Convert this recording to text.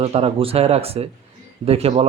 তারা গুছায় রাখছে, দেখে বলা।